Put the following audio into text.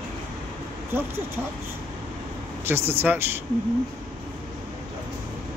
Just a touch. Just a touch? Mm-hmm.